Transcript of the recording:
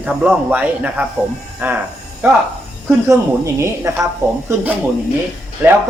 ทำร่องไว้นะครับผม ก็ขึ้นเครื่องหมุนอย่างนี้นะครับผมขึ้นเครื่องหมุนอย่างนี้แล้ว